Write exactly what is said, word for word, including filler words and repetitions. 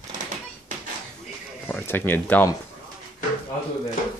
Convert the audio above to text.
Or taking a dump. I'll do it then.